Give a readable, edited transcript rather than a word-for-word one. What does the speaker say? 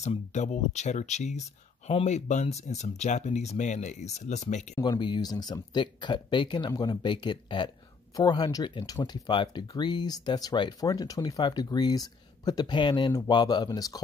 Some double cheddar cheese, homemade buns, and some Japanese mayonnaise. Let's make it. I'm going to be using some thick cut bacon. I'm going to bake it at 425 degrees. That's right, 425 degrees. Put the pan in while the oven is cold.